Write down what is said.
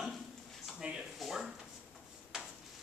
It's -4.